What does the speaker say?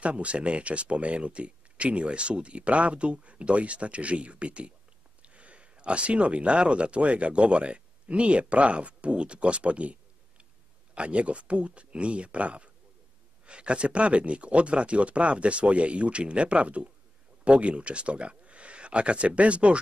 Mu se neće spomenuti, činio je sud i pravdu, doista će živ biti. A sinovi naroda tvojega govore, nije prav put Gospodnji, a njegov put nije prav. Kad se pravednik odvrati od pravde svoje i učini nepravdu, poginut će stoga. A kad se bezbožnik